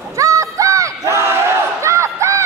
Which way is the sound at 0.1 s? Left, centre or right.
Right.